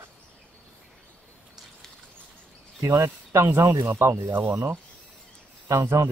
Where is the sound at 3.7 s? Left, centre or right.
Right.